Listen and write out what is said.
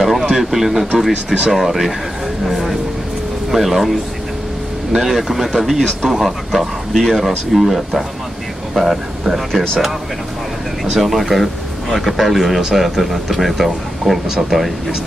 On tyypillinen turistisaari. Meillä on 45 000 vierasyötä per kesä. Se on aika paljon, jos ajatellaan, että meitä on 300 ihmistä.